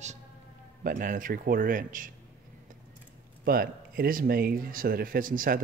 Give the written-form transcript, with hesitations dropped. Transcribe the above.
About 9 3/4 inch. But it is made so that it fits inside the